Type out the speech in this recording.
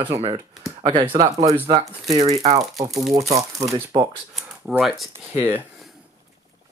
It's not mirrored. Okay, so that blows that theory out of the water for this box right here.